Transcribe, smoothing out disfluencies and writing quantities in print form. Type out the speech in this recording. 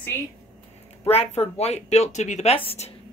Bradford White, built to be the best.